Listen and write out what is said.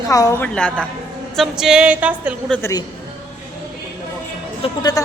खावं म्हटलं आता. चमचे येत असतील कुठंतरी, तर कुठं तर.